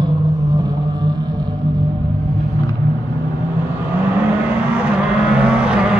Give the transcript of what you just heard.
(no speech)